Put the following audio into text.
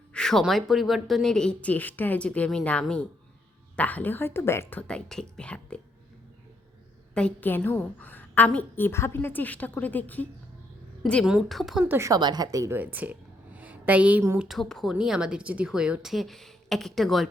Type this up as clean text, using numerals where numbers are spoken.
সময় পরিবর্তনের এই চেষ্টায় যদি আমি নামি, তাহলে হয়তো ব্যর্থতাই ঠেকবে হাতে। তাই কেন আমি এভাবে না চেষ্টা করে দেখি যে মুঠোফোন তো সবার হাতেই রয়েছে। তাই এই মুঠোফোনই আমাদের যদি হয়ে ওঠে এক একটা গল্প।